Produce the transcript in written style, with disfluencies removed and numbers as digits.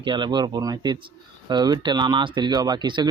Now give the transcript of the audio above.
केला भरपूर, म्हणजे तेच विठ्ठल नाना असतील किंवा बाकी सगळे.